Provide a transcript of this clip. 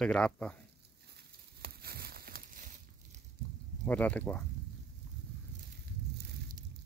Grappa. Guardate qua.